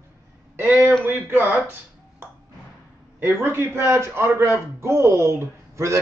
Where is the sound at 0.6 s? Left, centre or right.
Right.